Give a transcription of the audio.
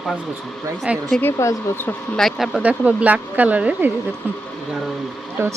5 বছর, প্রাইস 1 থেকে 5 বছর। লাইট। তারপর দেখাবো ব্ল্যাক কালারের, এই যে দেখুন, এটা হচ্ছে।